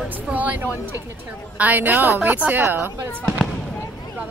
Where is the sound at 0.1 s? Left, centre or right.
Right.